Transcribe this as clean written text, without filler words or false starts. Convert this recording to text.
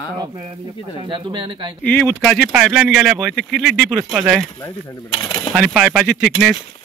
ही उदकाची पायपलायन गेल्या पळय, ती कितली डीप रचपा जाय? 90 सेंटीमिटर. आनी पायपाची थिकनेस?